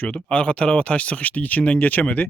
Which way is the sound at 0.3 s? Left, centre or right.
Left.